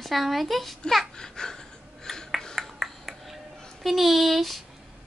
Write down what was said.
さまでした。Finish.